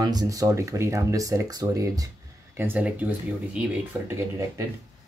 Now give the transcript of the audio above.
Once installed recovery Ramdisk, select storage, can select USB OTG, wait for it to get detected.